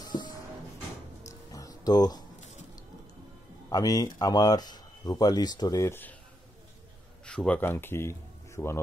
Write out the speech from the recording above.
তো আমি আমার রূপালী স্টোরের শুভাকাঙ্ক্ষী।